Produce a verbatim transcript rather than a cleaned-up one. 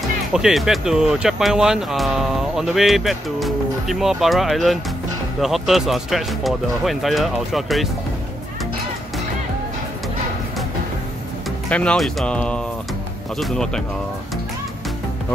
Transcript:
Okay, back to checkpoint one. Uh, on the way back to Timor Barat Island, the hottest uh, stretch for the whole entire Ultra Craze. Time now is uh, I also don't know what time. Uh,